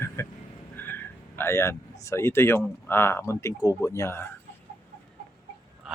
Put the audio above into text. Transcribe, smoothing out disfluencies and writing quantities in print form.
Ayan. So ito yung munting kubo niya.